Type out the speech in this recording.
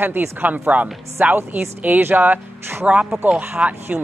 Nepenthes come from? Southeast Asia, tropical hot humid.